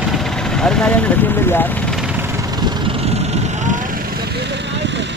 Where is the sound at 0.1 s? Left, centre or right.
Centre.